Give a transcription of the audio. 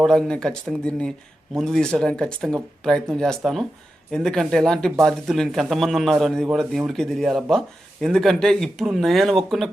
నేను ఖచ్చితంగా దీన్ని ముందు తీసడానికి ఖచ్చితంగా ప్రయత్నం చేస్తాను. ఎందుకంటే ఎలాంటి బాధితులు ఇంకెంతమంది ఉన్నారు అనేది కూడా దేవుడికే తెలియాలబ్బా. ఎందుకంటే ఇప్పుడు నేను ఒక్కనే.